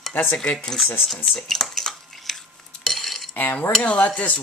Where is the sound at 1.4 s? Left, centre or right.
Centre.